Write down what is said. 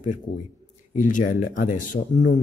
Per cui il gel adesso non